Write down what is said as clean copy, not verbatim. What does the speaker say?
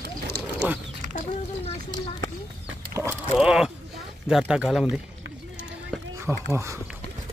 జాగ్రత్త, గాలం ఉంది.